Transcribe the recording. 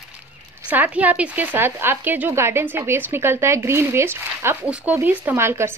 साथ ही आप इसके साथ आपके जो गार्डन से वेस्ट निकलता है, ग्रीन वेस्ट, आप उसको भी इस्तेमाल कर सकते हैं।